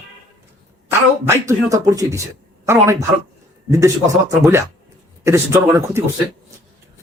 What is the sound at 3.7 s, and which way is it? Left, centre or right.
Speech, centre.